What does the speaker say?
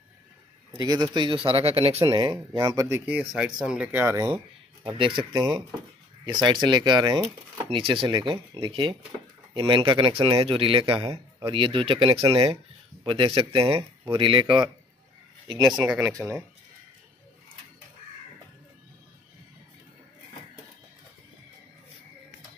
देखिए दोस्तों, ये जो सारा का कनेक्शन है यहाँ पर देखिए साइड से हम लेके आ रहे हैं, आप देख सकते हैं ये साइड से लेके आ रहे हैं, नीचे से लेके। देखिए ये मेन का कनेक्शन है जो रिले का है, और ये दूसरा कनेक्शन है वो देख सकते हैं वो रिले का इग्निशन का कनेक्शन है।